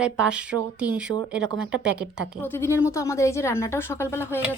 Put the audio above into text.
প্রায় 500 300 এরকম একটা প্যাকেট থাকে। প্রতিদিনের মতো আমাদের এই যে রান্নাটাও সকালবেলা হয়ে গেছে।